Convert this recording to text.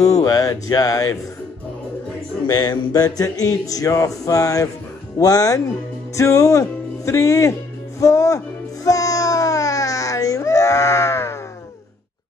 A jive. Remember to eat your five. 1, 2, 3, 4, 5.